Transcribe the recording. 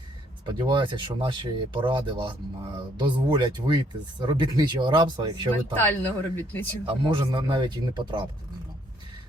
Сподіваюся, що наші поради вам дозволять вийти з робітничого рабства, якщо ви там, Ментального робітничого. а може, навіть і не потрапити до нього.